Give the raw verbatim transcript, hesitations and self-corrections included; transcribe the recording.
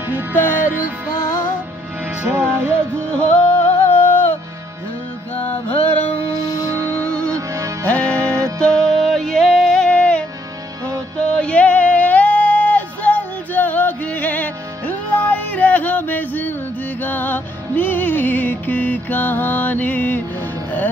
तरफा शायद हो दिल का भरम है तो ये हो तो ये संजोग है, लाई रे हमें जिंदगानी की कहानी।